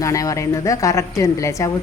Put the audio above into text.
എന്നാണ് പറയുന്നത്. കറക്റ്റ് ഉണ്ടല്ലേ?